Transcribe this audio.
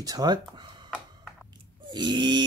Tight.